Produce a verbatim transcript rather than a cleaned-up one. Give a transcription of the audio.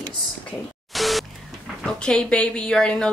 Okay. Okay, baby, you already know.